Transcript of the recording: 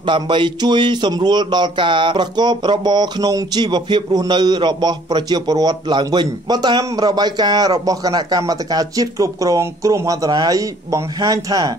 ដើម្បីជួយសម្រួលដល់ការប្រកបរបរក្នុងជីវភាពរស់នៅរបស់ប្រជាពលរដ្ឋឡើងវិញ។ បើតាមរបាយការណ៍របស់គណៈកម្មាធិការជាតិគ្រប់គ្រងគ្រោះមហន្តរាយបង្ហាញថា